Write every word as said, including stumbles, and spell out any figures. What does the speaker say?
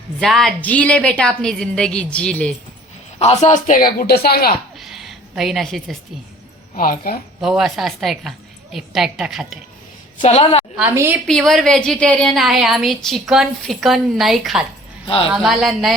जा, जी ले बेटा, अपनी जिंदगी जी ले. असं असतंय का कुठं, सांगा. बहीण अशीच असती. हा का? भाऊ असा असताय का, एकटा एकटा खाताय. चला ना. आम्ही प्युअर व्हेजिटेरियन आहे. आम्ही चिकन फिकन नाही खात. हा का? आम्हाला नाही.